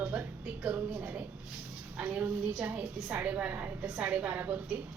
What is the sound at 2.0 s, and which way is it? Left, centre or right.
A woman's voice, right.